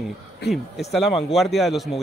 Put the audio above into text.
Está a la vanguardia de los movimientos.